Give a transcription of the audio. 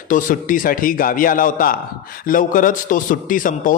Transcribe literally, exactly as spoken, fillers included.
तो सुट्टीसाठी गावी आला होता. लवकरच तो सुट्टी संपवून.